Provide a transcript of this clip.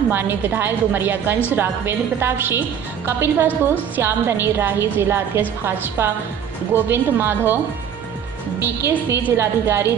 माननीय विधायक डुमरियागंज राघवेंद्र प्रताप सिंह, कपिल वस्तु, श्यामधनी राही, जिला अध्यक्ष भाजपा गोविंद माधव, बीकेसी जिलाधिकारी।